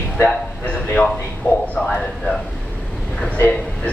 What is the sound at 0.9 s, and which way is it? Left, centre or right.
Speech, left.